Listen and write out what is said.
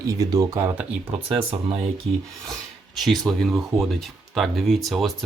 І відеокарта, і процесор, на які числа він виходить. Так, дивіться, ось це.